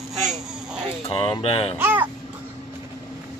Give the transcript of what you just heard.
Hey, hey. Calm down.